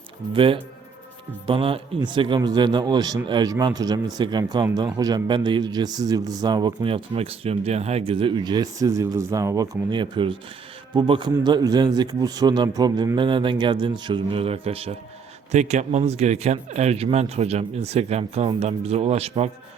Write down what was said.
Ve bana Instagram üzerinden ulaşın. Ercüment Hocam Instagram kanalından, hocam ben de ücretsiz yıldızname bakımı yaptırmak istiyorum diyen herkese ücretsiz yıldızname bakımını yapıyoruz. Bu bakımda üzerinizdeki bu sorunların, problemlerin nereden geldiğini çözümlüyoruz arkadaşlar. Tek yapmanız gereken Ercüment Hocam Instagram kanalından bize ulaşmak.